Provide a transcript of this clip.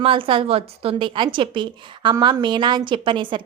వస్తుంది అని చెప్పి అమ్మ మీనా అని చెప్పనేసరికి.